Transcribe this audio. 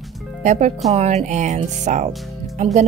peppercorn, and salt. I'm gonna